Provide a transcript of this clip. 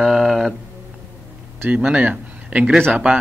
Di mana ya? Inggris apa?